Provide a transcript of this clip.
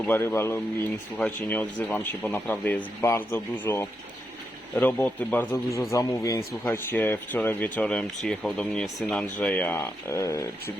Ryba Lubin. Słuchajcie, nie odzywam się, bo naprawdę jest bardzo dużo roboty, bardzo dużo zamówień. Słuchajcie, wczoraj wieczorem przyjechał do mnie syn Andrzeja, czyli